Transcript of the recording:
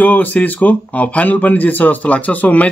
यो सिरिजको फाइनल पनि जित्छ जस्तो लाग्छ। सो।